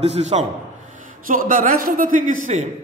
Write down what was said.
This is sound. So the rest of the thing is same.